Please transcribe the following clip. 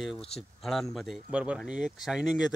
फळांमध्ये. आणि एक शायनिंग येतं.